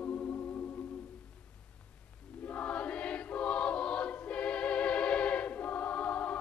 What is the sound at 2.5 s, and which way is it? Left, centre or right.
Choir, left.